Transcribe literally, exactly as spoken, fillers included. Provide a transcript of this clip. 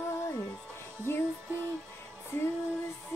You speak to the